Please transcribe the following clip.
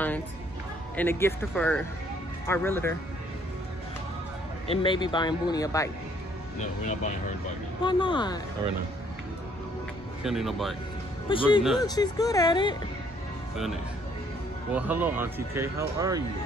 And a gift for our realtor. And maybe buying Boonie a bike. No, we're not buying her a bike. Why not? Not right now. She don't need no bike. But she's good at it. Finish. Well, hello, Auntie K. How are you?